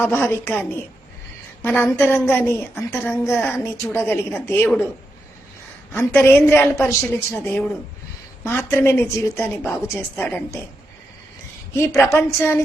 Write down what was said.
స్వాభావికాన్ని, మన అంతరంగాన్ని చూడగలిగిన దేవుడు, అంతరేంద్రియాలు పరిశీలించిన దేవుడు మాత్రమే నీ జీవితాన్ని బాగు చేస్తాడంటే, ఈ ప్రపంచాన్ని.